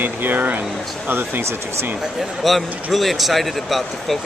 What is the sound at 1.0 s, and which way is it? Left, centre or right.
Speech, right.